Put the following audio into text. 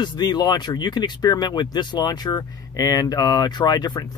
This is the launcher. You can experiment with this launcher and try different